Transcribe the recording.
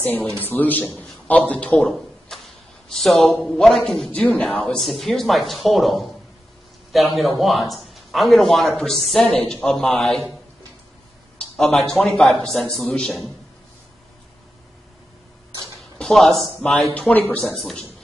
Saline solution of the total. So what I can do now is, if here's my total that I'm going to want, I'm going to want a percentage of my 25% solution plus my 20% solution.